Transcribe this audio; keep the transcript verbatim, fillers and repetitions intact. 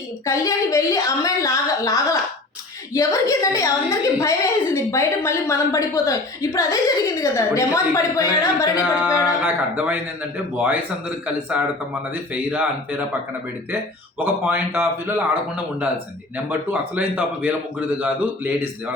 కళ్యాణి వెళ్ళి అమ్మాయిని లాగ లాగల. ఎవరికి ఏంటంటే అందరికి భయం వేసింది, బయట మళ్ళీ మనం పడిపోతాం. ఇప్పుడు అదే జరిగింది కదా, డెమాన్ పడిపోయాడా, భరణి పడిపోయాడా? నాకు అర్థమైంది ఏంటంటే బాయ్స్ అందరు కలిసి ఆడతాం అన్నది ఫెయిరా అన్ఫెయిరా పక్కన పెడితే ఒక పాయింట్ ఆఫ్ వ్యూలో ఆడకుండా ఉండాల్సింది. నెంబర్ టూ, అసలైన తప్పు వీళ్ళ ముగ్గురిది కాదు, లేడీస్.